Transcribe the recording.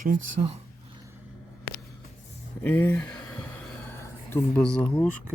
І тут без заглушки.